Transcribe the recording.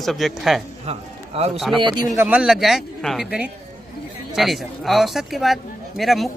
Subject है। हाँ, और उसमें यदि उनका मन लग जाए तो फिर गणित। चलिए सर, औसत के बाद मेरा मुख्य।